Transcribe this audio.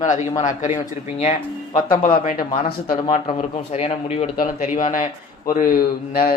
மேலே அதிகமான அக்கறையும் வச்சுருப்பீங்க. 19வது பாயிண்ட், மனசு தடுமாற்றம் இருக்கும். சரியான முடிவு எடுத்தாலும் தெளிவான ஒரு